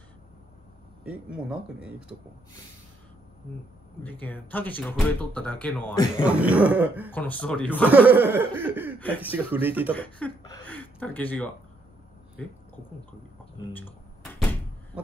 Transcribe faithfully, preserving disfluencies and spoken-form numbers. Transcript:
え、もうなくね、行くとこ。うん、じけんたけしが震えとっただけのあれ、このストーリーは。たけしが震えていたと。たけしが、え、ここの鍵、あ、こっちか。